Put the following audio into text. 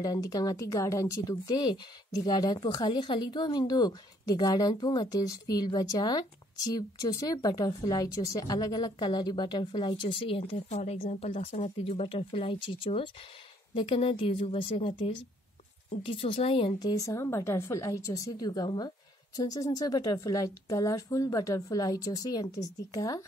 འདི་ཀ་ང་ཏི་གར་ཌན་ཅིག་འདུག་སྟེ། འདི་གར་ཌན་པོ་ཁ་ལི་ཁ་ལི་འདུག་མི་འདུག། འདི་གར་ཌན་པོ་ང་ཏི་ཕིལ་བ་ཅ་ཅི་ཅོས་སེ་བ་ཊར་ཕ་ལའི་ཅོས་སེ་ཨ་ལག་ཨ་ལག་ཀ་ལར་རི་བ་ཊར་ཕ་ལའི་ཅོས་སེ་ཡན་ཏེ། ཕོར་ཨེག་ཛམ་པལ་དག་ས་ང་ཏི་དུ་བ་ཊར་ཕ་ལའི་ཅིག་ཅོས། དེ་ཀ་ན་དེ་ཟུག་བ་སེ་ང་ཏི་འདི་ཙོགས་ལ་ཡན་ཏེ་སང་བ་ཊར་ཕ་ལའི་ཅོས་སེ་དུ་གང་མ་ཚུན་ཚ་ཚུན་ཚ་བ་ཊར་ཕ་ལའི་ཀ་ལར་ཕུལ་བ་ཊར་ཕ་ལའི་ཅོས་སེ་ཡན་ཏེ་འདི་ཀ།